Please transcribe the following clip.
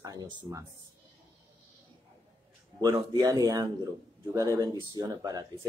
Años más. Buenos días, Leandro. Lluvia de bendiciones para ti.